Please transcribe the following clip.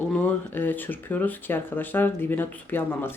Unu çırpıyoruz ki arkadaşlar dibine tutup yanmaması.